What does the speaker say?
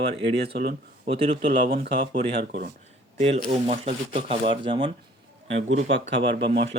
এড়িয়ে চলুন। অতিরিক্ত লবণ খাওয়া পরিহার করুন। তেল ও মশলাযুক্ত খাবার যেমন গুরুপাক খাবার বা মশলা।